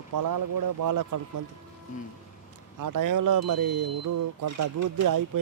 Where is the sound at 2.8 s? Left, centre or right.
Right.